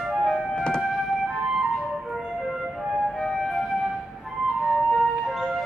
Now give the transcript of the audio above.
(no speech)